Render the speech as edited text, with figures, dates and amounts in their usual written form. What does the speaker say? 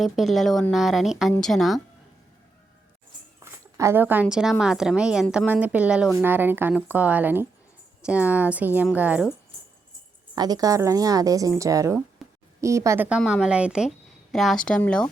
పిల్లలు ఉన్నారని అంచనా. అదొక అంచనా మాత్రమే. ఎంతమంది పిల్లలు ఉన్నారని కనుక్కోవాలని సీఎం గారు అధికారులని ఆదేశించారు. ఈ పథకం అమలైతే రాష్ట్రంలో.